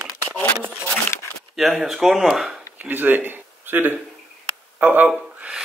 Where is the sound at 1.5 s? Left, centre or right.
Centre.